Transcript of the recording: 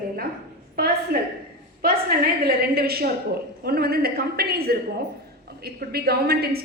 பர்சனல்னா இதில் ரெண்டு விஷயம் இருக்கும். ஒன்று வந்து இந்த கம்பெனிஸ் இருக்கும். It could be government.